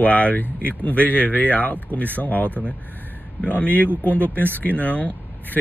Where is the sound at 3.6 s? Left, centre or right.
Left.